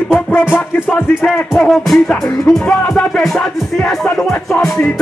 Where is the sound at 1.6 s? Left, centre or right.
Centre.